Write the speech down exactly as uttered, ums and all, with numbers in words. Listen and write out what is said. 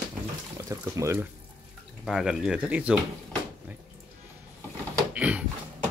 Nội thất cực mới luôn và gần như là rất ít dùng. Đấy.